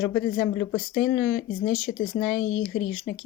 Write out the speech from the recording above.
Зробити землю пустинною і знищити з неї її грішників.